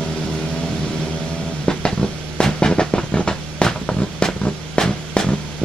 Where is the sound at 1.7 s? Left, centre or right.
Left.